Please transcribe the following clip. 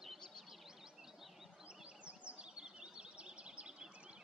(no speech)